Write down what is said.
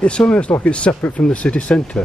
It's almost like it's separate from the city centre.